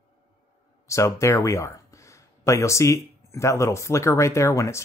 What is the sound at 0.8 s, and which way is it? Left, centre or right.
Speech, left.